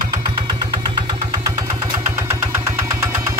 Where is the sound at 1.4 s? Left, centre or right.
Right.